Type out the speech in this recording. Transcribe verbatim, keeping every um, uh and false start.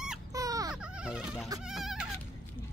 មើលបាទ។